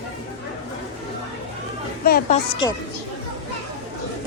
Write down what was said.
Where basket?